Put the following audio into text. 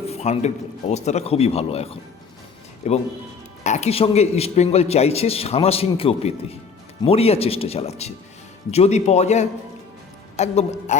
ফান্ডের অবস্থাটা খুবই ভালো এখন। এবং একই সঙ্গে ইস্টবেঙ্গল চাইছে সানা সিংকেও পেতে, মরিয়া চেষ্টা চালাচ্ছে। যদি পাওয়া যায় একদম।